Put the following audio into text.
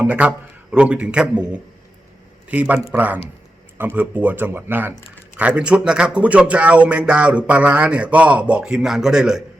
นะครับ รวมไปถึงแคบหมู ที่บ้านปราง อำเภอปัวจังหวัดน่าน ขายเป็นชุดนะครับ คุณผู้ชมจะเอาแมงดาหรือปลาร้าเนี่ยก็บอกทีมงานก็ได้เลย